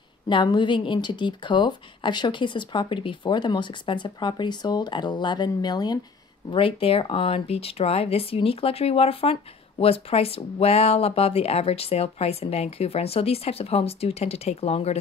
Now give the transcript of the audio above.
Now moving into Deep Cove, I've showcased this property before, the most expensive property sold at 11 million right there on Beach Drive. This unique luxury waterfront was priced well above the average sale price in Vancouver. And so these types of homes do tend to take longer to